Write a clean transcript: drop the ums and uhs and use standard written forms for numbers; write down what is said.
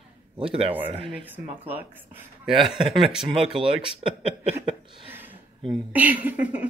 Look at that one. He makes mukluks. Yeah, it makes mukluks.